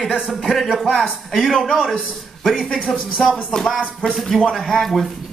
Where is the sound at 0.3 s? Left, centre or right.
Centre.